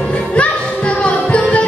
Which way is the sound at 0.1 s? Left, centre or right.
Left.